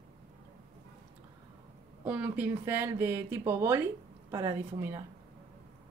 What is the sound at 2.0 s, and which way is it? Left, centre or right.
Speech, centre.